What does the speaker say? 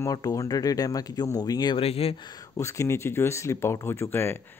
और 200 EMA की जो मूविंग एवरेज है उसके नीचे जो है स्लिप आउट हो चुका है।